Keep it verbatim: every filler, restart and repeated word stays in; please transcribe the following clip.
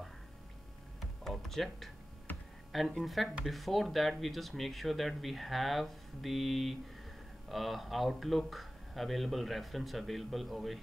object. And in fact, before that, we just make sure that we have the, uh, Outlook available reference available over